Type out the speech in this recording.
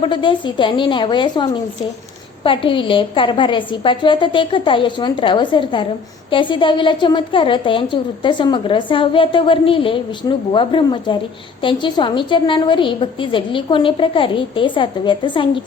बडोद्यासी त्यांनी न्यावया स्वामींचे पाठविले कारभाऱ्यासी. पाचव्यात ते कथा यशवंतराव सरदार, त्यासी दाविला चमत्कार तयांचे वृत्त समग्र. सहाव्यात वर्णिले विष्णुबुवा ब्रह्मचारी, त्यांची स्वामी चरणांवरी भक्ती जडली कोणे प्रकारी, ते सातव्यात सांगितले.